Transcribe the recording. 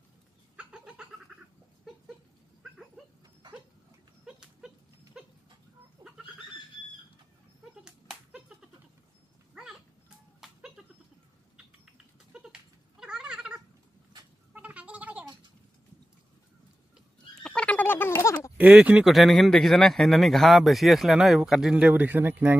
এইখিনি কঠীয়ানিখিনি দেখিছেনে? সেইদিনাখনি ঘাঁহ বেছি আছিলে ন, এইবোৰ কাটি দিলে। এইবোৰ দেখিছেনে কিনা।